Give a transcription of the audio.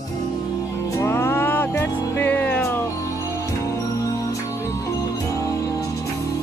Wow, that's Bill.